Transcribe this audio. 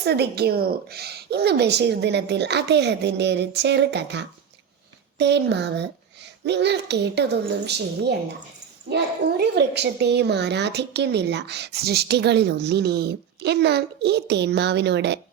ആസ്വദിക്കൂ. ഇന്ന് ബഷീർ ദിനത്തിൽ അദ്ദേഹത്തിന്റെ ഒരു ചെറുകഥ, തേന്മാവ്. നിങ്ങൾ കേട്ടതൊന്നും ശരിയല്ല. ഞാൻ ഒരു വൃക്ഷത്തെയും ആരാധിക്കുന്നില്ല, സൃഷ്ടികളിൽ ഒന്നിനെയും. എന്നാൽ ഈ തേന്മാവിനോട്